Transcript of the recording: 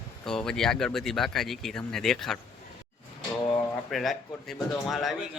તો પછી આગળ બધી બાકાજીકી તમને દેખાડું. તો આપણે રાજકોટથી બધો માલ આવી.